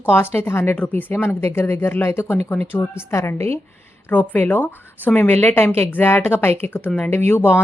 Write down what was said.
Cost అయితే 100 రూపీసే. మనకి దగ్గర దగ్గరలో అయితే కొన్ని కొన్ని చూపిస్తారండి రోప్వేలో. సో మేము వెళ్ళే టైంకి ఎగ్జాక్ట్గా పైకి ఎక్కుతుందండి. వ్యూ బాగుంది.